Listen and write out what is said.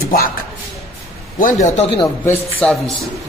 Back. When they are talking of best service.